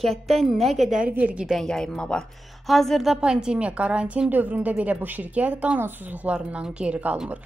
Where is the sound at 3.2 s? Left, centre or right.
Centre.